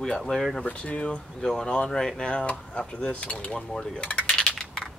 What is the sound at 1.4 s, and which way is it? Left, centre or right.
Speech, centre.